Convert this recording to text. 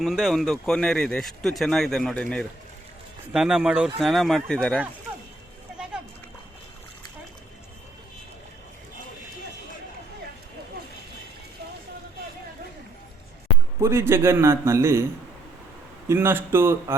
ಮುಂದೆ ಒಂದು ಕೋನೇರಿ ಇದೆ, ಎಷ್ಟು ಚೆನ್ನಾಗಿದೆ ನೋಡಿ ನೀರು. ಸ್ನಾನ ಮಾಡೋರು ಸ್ನಾನ ಮಾಡ್ತಿದ್ದಾರೆ. ಪುರಿ ಜಗನ್ನಾಥ್ನಲ್ಲಿ ಇನ್ನಷ್ಟು.